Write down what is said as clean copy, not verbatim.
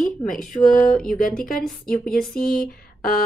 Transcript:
Make sure you gantikan you punya C.